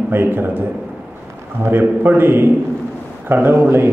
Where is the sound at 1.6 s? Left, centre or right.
Right.